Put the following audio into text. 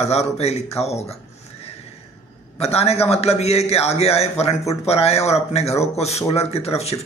1000 रुपये लिखा होगा। बताने का मतलब ये है कि आगे आए, फ्रंट फुट पर आए और अपने घरों को सोलर की तरफ शिफ्ट।